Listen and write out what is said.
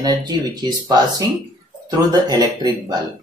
Energy which is passing through the electric bulb.